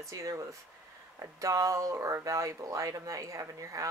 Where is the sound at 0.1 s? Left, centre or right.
Right.